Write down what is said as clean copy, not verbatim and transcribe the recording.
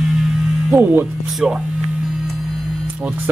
Ну вот, все. Вот, кстати.